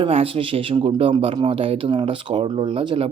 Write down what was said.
മാച്ചിന് ശേഷം ഗുണ്ടോഗൻ പറഞ്ഞു, അതായത് നമ്മുടെ സ്ക്വാഡിലുള്ള ചില